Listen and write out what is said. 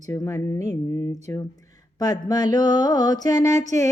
మన్నించు పద్మలోచన.